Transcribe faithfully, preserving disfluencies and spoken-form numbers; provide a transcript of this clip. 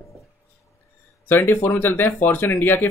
Seventy four में चलते हैं। फॉर्चून इंडिया के।